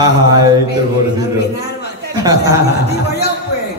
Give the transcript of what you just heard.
Ay, qué pobrecito. Digo yo, pues.